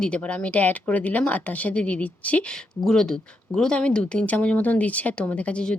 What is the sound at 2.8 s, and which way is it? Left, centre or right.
Speech, centre.